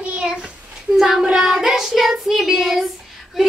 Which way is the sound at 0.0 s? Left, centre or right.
Right.